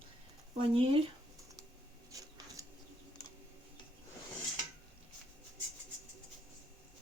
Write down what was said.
Ваніль.